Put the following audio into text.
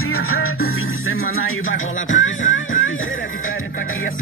Fim de semana aí vai rolar curtição. O piseiro é diferente aqui é.